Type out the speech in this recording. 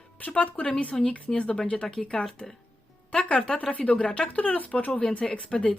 W przypadku remisu nikt nie zdobędzie takiej karty. Ta karta trafi do gracza, który rozpoczął więcej ekspedycji.